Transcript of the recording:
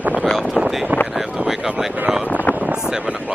12:30 and I have to wake up like around 7 o'clock.